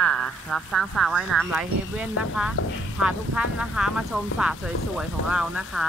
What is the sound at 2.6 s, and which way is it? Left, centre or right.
Speech, left.